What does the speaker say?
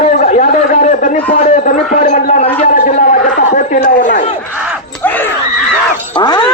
యాదవ్ గారు, దొర్నిపాడు మండలం, నంద్యాల జిల్లా జత పోటీలో ఉన్నాయి.